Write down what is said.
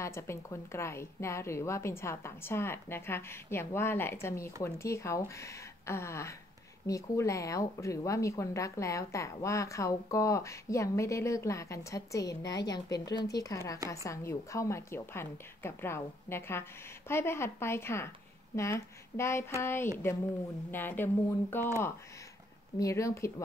จะเป็นคนไกลนะหรือว่าเป็นชาวต่างชาตินะคะ อย่างว่าแหละจะมีคนที่เขา มีคู่แล้วหรือว่ามีคนรักแล้ว แต่ว่าเขาก็ยังไม่ได้เลิกลากันชัดเจนนะ ยังเป็นเรื่องที่คาราคาซังอยู่เข้ามาเกี่ยวพันกับเรานะคะไพ่ใบถัดไปค่ะนะได้ไพ่ The Moon นะ The Moon ก็ มีเรื่องผิดหวัง